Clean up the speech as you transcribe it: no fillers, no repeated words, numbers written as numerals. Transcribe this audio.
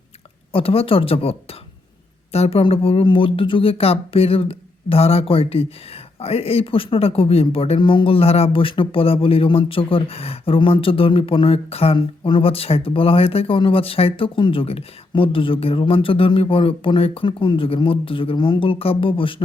অথবা চর্যাপদ। তারপর আমরা পড়ব মধ্যযুগে কাব্যের ধারা কয়টি? এই প্রশ্নটা খুবই ইম্পর্টেন্ট। মঙ্গলধারা, বৈষ্ণব পদাবলী, রোমাঞ্চধর্মী প্রণয়খান, অনুবাদ সাহিত্য। বলা হয়ে থাকে অনুবাদ সাহিত্য কোন যুগের? মধ্যযুগের। রোমাঞ্চধর্মী প্রণয়ক্ষণ কোন যুগের? মধ্যযুগের। মঙ্গল কাব্য, বৈষ্ণব।